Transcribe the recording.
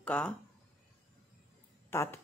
का तात्पर्य।